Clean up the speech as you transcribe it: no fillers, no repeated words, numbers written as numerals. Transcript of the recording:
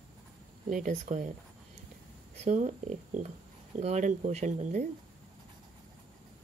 Metre square. So garden portion வந்து.